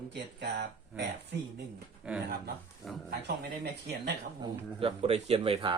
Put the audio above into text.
7กับ841นะครับเนาะทางช่องไม่ได้แม่เขียนนะครับผม จักผู้ใดเขียนไว้ถา